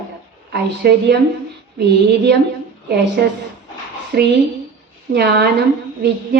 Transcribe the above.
ഐശ്വര്യം, വീര്യം, യശസ്, ശ്രീ, ജ്ഞാനം, വിജ്ഞാനം.